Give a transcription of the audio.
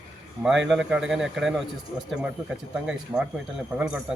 మా ఇళ్ల కాడ కానీ ఎక్కడైనా వస్తే మటుకు ఖచ్చితంగా ఈ స్మార్ట్ మీటర్ని పగలగొడతాం.